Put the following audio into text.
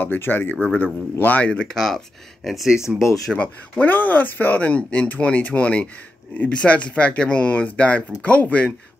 They try to get rid of the lie to the cops and say some bullshit about. When all else failed in 2020, besides the fact everyone was dying from COVID,